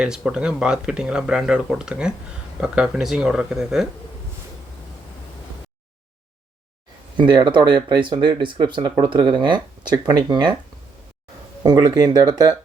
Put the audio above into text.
Tiles போட்டுங்க. பாத் ஃபிட்டிங்கெல்லாம் branded கொடுத்துங்க. பக்கா ஃபினிஷிங்கோட இருக்குது இது. இந்த இடத்தோடைய ப்ரைஸ் வந்து டிஸ்கிரிப்ஷனில் கொடுத்துருக்குதுங்க, செக் பண்ணிக்கோங்க. உங்களுக்கு இந்த இடத்த